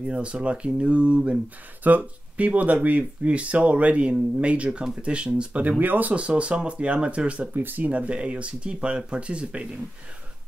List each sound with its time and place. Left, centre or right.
0.1 s speech: right
5.6 s speech: right
7.5 s speech: right